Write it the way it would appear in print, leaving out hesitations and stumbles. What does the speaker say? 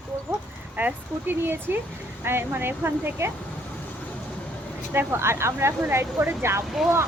করবো। স্কুটি নিয়েছি মানে ওখান থেকে। দেখো, আর আমরা এখন রাইড করে যাব।